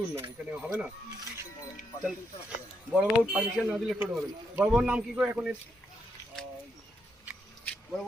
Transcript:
না, এখানে হবে না। তাহলে বড়বাবুর পারমিশন না দিলে টোটো হবে না। বড়বাবুর নাম কি করে এখন এসছে?